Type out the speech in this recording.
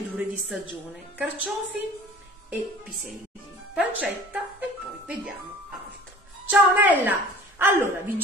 Verdure di stagione, carciofi e piselli, pancetta e poi vediamo altro. Ciao Nella! Allora, vi